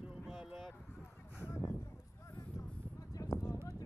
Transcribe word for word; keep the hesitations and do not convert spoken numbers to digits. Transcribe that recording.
شو مالك؟